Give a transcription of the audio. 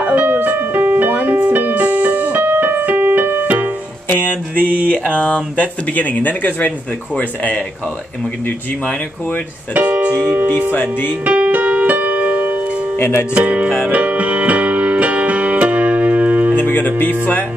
It was 1, 3, and 4. And that's the beginning, and then it goes right into the chorus A, I call it. And we're going to do G minor chord, that's G, B flat, D. And I just do a pattern. And then we go to B flat.